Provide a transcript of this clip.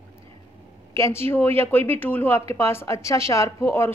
कैंची हो या कोई भी टूल हो आपके पास अच्छा शार्प हो और।